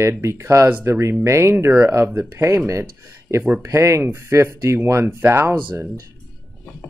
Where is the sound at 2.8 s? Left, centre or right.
Right.